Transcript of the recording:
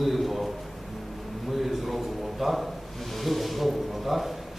Ми зробимо так, неможливо, зробимо так,